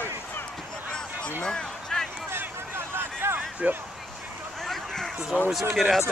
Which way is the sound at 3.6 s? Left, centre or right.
Right.